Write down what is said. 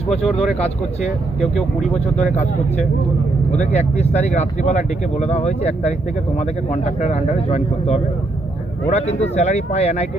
বছর ধরে কাজ করছে, কেউ কেউ 20 বছর ধরে কাজ করছে। ওদেরকে 31 তারিখ রাত্রিবেলা ডেকে বলে দেওয়া হয়েছে 1 তারিখ থেকে তোমাদেরকে কন্ট্রাক্টরের আন্ডারে জয়েন করতে হবে। ওরা কিন্তু স্যালারি পায় এনআইটি।